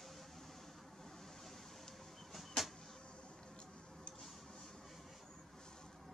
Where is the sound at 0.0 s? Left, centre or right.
Centre.